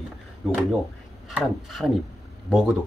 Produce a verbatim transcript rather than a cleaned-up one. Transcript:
요건요, 사람, 사람이 먹어도.